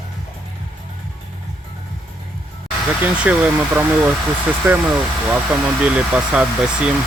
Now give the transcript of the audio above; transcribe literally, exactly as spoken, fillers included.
Закінчили ми промивку системи в автомобілі Passat B сім.